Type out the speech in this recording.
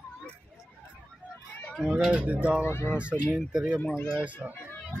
Mga guys, dito ako sa cemetery, mga guys.